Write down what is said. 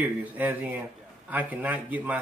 As in, I cannot get my